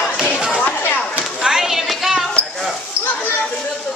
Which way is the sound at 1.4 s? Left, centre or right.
Centre.